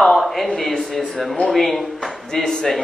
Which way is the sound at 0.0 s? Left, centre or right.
Centre.